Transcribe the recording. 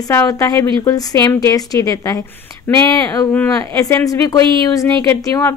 होता है, बिल्कुल सेम टेस्ट ही देता है। मैं एसेंस भी कोई यूज़ नहीं करती हूँ। आप।